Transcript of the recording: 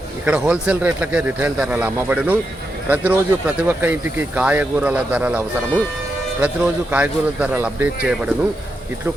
ఇక్కడ హోల్సేల్ రేట్లకే రిటైల్ ధరలు అమ్మబడును. ప్రతిరోజు ప్రతి ఒక్క ఇంటికి కాయగూరల ధరలు అవసరము. ప్రతిరోజు కాయగూరల ధరలు అప్డేట్ చేయబడును. ఇట్లు.